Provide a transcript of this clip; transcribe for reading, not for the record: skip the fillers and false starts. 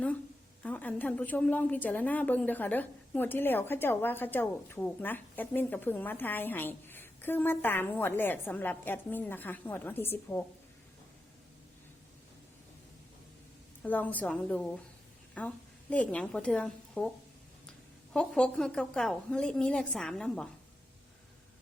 เนาะเอาอันท่านผู้ชมลองพิจารณาเบิ่งเด้อค่ะเด้องวดที่แล้วเขาเจ้าว่าเขาเจ้าถูกนะแอดมินก็เพิ่งมาทายให้คือมาตามงวดแรกสำหรับแอดมินนะคะงวดวันที่16ลองสองดู เอาเลขหยังพอเทือง6 6 6 9 9มีเลข3นำบ่